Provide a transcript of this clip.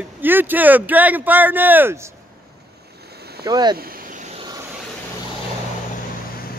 YouTube, Dragonfire News. Go ahead.